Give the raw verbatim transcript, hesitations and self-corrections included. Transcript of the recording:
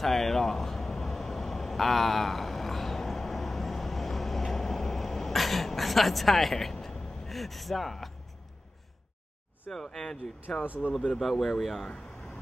Tired at all. Ah. I'm not tired. Stop. So, Andrew, tell us a little bit about where we are.